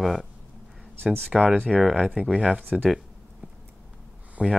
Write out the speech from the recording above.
Since Scott is here, I think we have to